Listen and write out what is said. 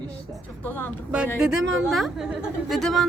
Çok dolandık. Bak Dedeman'dan.